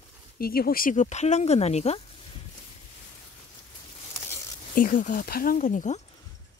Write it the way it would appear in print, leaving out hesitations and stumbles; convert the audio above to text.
이게 혹시 그 팔랑근 아니가? 이거가 팔랑근이가?